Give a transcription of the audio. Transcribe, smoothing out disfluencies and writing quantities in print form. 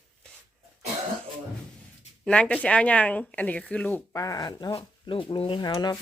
นางจะสิเอาหยัง อันนี้ก็คือลูกป้าเนาะ ลูกลุงเฮาเนาะ